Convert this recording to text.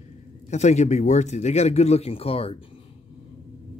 I think it'd be worth it. They got a good looking card.